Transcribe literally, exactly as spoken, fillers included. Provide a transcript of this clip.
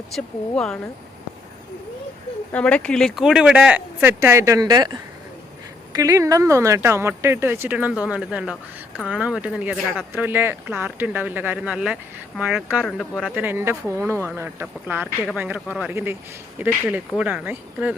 കുറച്ച് പൂവാണ്. നമ്മുടെ കിളിക്കൂട് ഇവിടെ സെറ്റായിട്ടുണ്ട്. കിളി ഉണ്ടെന്ന് തോന്നുന്നു കേട്ടോ, മുട്ടയിട്ട് വെച്ചിട്ടുണ്ടെന്ന് തോന്നുന്നുണ്ട്. ഇതുണ്ടോ, കാണാൻ പറ്റുന്ന എനിക്കതില്ല കേട്ടോ. അത്ര വലിയ ക്ലാരിറ്റി ഉണ്ടാവില്ല, കാര്യം നല്ല മഴക്കാറുണ്ട്. പോരാത്തതിന് എന്റെ ഫോണുമാണ് കേട്ടോ. അപ്പോൾ ക്ലാരിറ്റിയൊക്കെ ഭയങ്കര കുറവായിരിക്കും. ദേ, ഇത് കിളിക്കൂടാണേ. ഇങ്ങനെ.